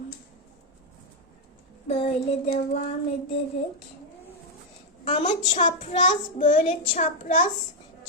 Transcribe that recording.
Böyle devam ederek ama çapraz, böyle çapraz.